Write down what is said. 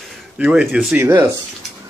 You wait till you see this.